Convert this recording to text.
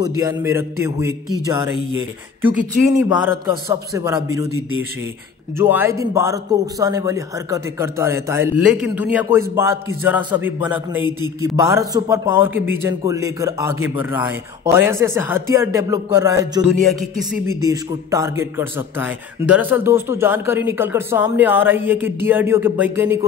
ध्यान में रखते हुए की जा रही है, क्योंकि चीन ही भारत का सबसे बड़ा विरोधी देश है जो आए दिन भारत को उकसाने वाली हरकतें करता रहता है। लेकिन दुनिया को इस बात की जरा सा भी भनक नहीं थी कि भारत सुपर पावर के विजन को लेकर आगे बढ़ रहा है और ऐसे ऐसे हथियार डेवलप कर रहा है जो दुनिया की किसी भी देश को टारगेट कर सकता है। दरअसल दोस्तों, जानकारी निकलकर सामने आ रही है कि डीआरडीओ के वैज्ञानिकों